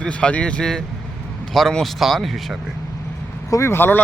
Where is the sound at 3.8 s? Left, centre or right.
Left.